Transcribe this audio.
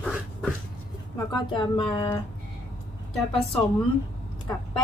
เราก็จะผสมกับแป้ง